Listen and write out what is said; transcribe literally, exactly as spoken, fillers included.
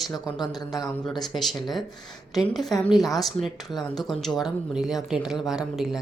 கொண்டு வந்திருந்தாங்க அவங்களோட ஸ்பெஷலு. ரெண்டு ஃபேமிலி லாஸ்ட் மினிட்ல வந்து கொஞ்சம் உடம்பு முடியல அப்படின்றதால வர முடியல.